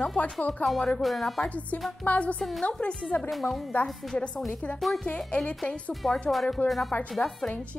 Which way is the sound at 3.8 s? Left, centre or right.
Centre.